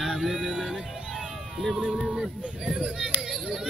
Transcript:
Boleh, boleh, boleh. Boleh, boleh, boleh, boleh.